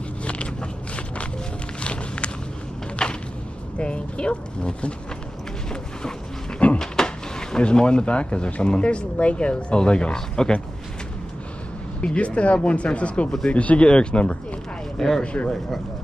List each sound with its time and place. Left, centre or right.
0.2 s a sound: left
1.8 s music: left
3.0 s a sound: left
3.7 s speech: left
6.8 s a sound: left
7.7 s speech: left
10.1 s speech: left
12.0 s speech: left
13.8 s speech: left
15.0 s speech: centre